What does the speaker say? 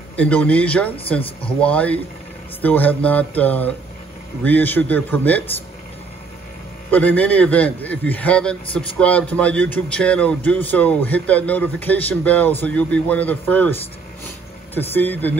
Indonesia, since Hawaii still have not reissued their permits. But in any event, if you haven't subscribed to my YouTube channel, do so. Hit that notification bell so you'll be one of the first to see the